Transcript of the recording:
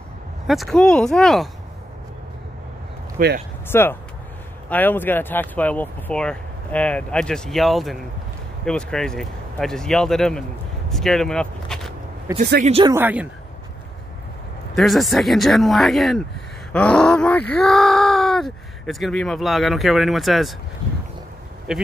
That's cool as hell. But yeah, so I almost got attacked by a wolf before, and I just yelled, and it was crazy. I just yelled at him and scared him enough. It's a second gen wagon! There's a second gen wagon! Oh my god! It's gonna be in my vlog. I don't care what anyone says. If you